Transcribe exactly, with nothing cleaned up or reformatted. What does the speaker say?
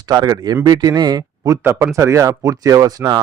Target ఎంబీటీని పూర్తి తప్పనిసరిగా పూర్తి చేయవలసిన.